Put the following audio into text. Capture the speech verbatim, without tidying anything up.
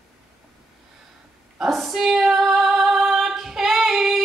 Asia.